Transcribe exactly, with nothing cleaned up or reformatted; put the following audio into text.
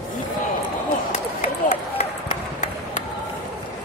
Isso, vamos, vamos.